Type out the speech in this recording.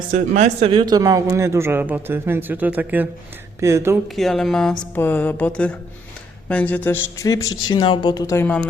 Majster jutro ma ogólnie dużo roboty, więc jutro takie pierdółki, ale ma sporo roboty. Będzie też drzwi przycinał, bo tutaj mamy.